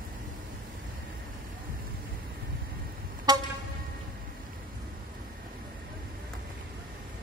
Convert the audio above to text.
(no speech)